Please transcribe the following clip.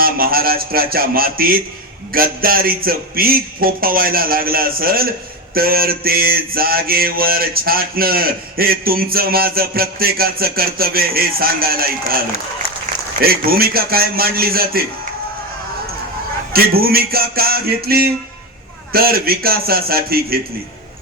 महाराष्ट्राच्या मातीत गद्दारीचं पीक फोफावायला लागलं असेल तर ते जागेवर छाटणं हे तुमचं माझं प्रत्येकाचं कर्तव्य, हे सांगायला इथं आलो. एक भूमिका काय मांडली जाते की भूमिका का घेतली, तर विकासासाठी घेतली.